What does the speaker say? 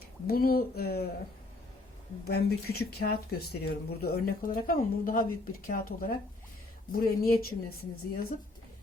Bunu ben bir küçük kağıt gösteriyorum burada örnek olarak ama bunu daha büyük bir kağıt olarak buraya niyet cümlesinizi yazıp.